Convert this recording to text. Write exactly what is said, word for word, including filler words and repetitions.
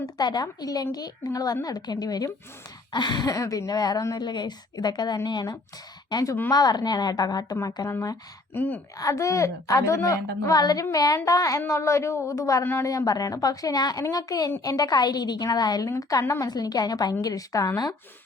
തരാം, ഇല്ലെങ്കിൽ നിങ്ങൾ വന്ന് എടുക്കേണ്ടി വരും. പിന്നെ വേറെ ഒന്നുമില്ല ഗൈസ്, ഇതൊക്കെ തന്നെയാണ്. ഞാൻ ചുമ്മാ പറഞ്ഞതാണ് കേട്ടോ കാട്ടുമാക്കനെന്ന്. അത് അതൊന്ന് വളരും വേണ്ട എന്നുള്ളൊരു ഇത് പറഞ്ഞുകൊണ്ട് ഞാൻ പറഞ്ഞതാണ്. പക്ഷേ ഞാൻ നിങ്ങൾക്ക് എന്റെ കയ്യിലിരിക്കണതായാലും നിങ്ങൾക്ക് കണ്ട മനസ്സിൽ എനിക്ക് അതിനെ ഭയങ്കര ഇഷ്ടമാണ്.